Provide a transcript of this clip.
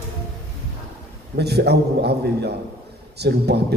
Mai te fe'au na ave ia Selupapela.